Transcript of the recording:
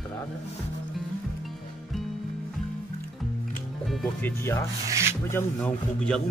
Entrada. Cubo aqui é de aço, não é de alumínio, não, cubo de alumínio.